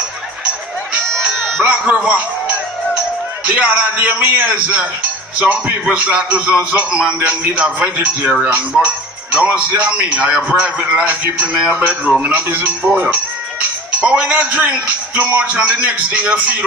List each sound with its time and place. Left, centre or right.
1.0 s music: centre
2.0 s speech: centre
3.4 s music: centre
3.9 s a man's voice: right
5.4 s music: centre
11.7 s a man's voice: right